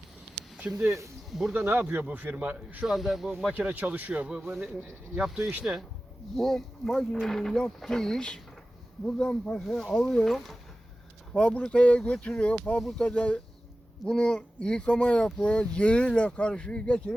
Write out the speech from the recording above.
Şimdi burada ne yapıyor bu firma? Şu anda bu makine çalışıyor. Yaptığı iş ne? Bu makinenin yaptığı iş buradan pasayı alıyor, fabrikaya götürüyor. Fabrikada bunu yıkama yapıyor, zehirle karışıyor, getirip.